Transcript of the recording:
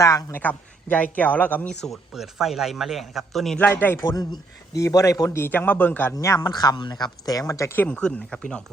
ต่างนะครับยายแก้วแล้วก็มีสูตรเปิดไฟไล่แมลงนะครับ ตัวนี้ไล่ได้ผลดีบ่ได้ผลดีจังมาเบิ่งกันย่ามมันคำนะครับแสงมันจะเข้มขึ้นนะครับพี่น้อง